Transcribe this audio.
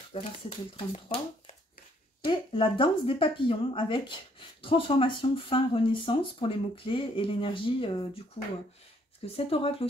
Tout à l'heure, c'était le 33. Et la danse des papillons avec transformation, fin, renaissance pour les mots-clés et l'énergie du coup. Parce que cet oracle